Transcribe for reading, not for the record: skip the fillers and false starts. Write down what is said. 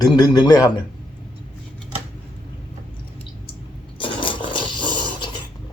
ดึงดึงดึงเลยครับเนี่ย